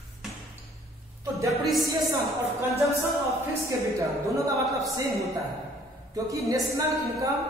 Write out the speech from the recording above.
तो डेप्रिसिएशन और consumption of fixed capital दोनों का मतलब सेम होता है, क्योंकि नेशनल इनकम।